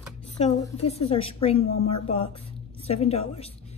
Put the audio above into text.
So this is our spring Walmart box, $7.